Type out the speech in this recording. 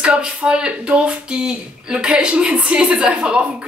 Ist, glaube ich, voll doof, die Location jetzt hier ist jetzt einfach auf dem